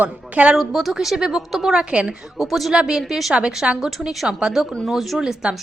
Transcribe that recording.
খেলার উদ্বোধক হিসেবে বক্তব্য রাখেন উপজেলা বিএনপির সাবেক সাংগঠনিক সম্পাদক নজরুল ইসলাম।